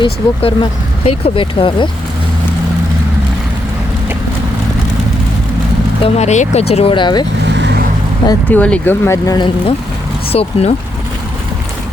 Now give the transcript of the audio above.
વોકરમાં હરખો બેઠો હવે. તમારે એક જ રોડ આવે. અહીંથી ઓલી ગમા નણંદનો શોપનો.